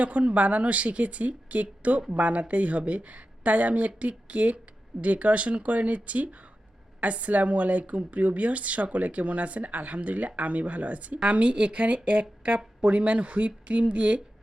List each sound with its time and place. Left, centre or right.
0.0 s speech: right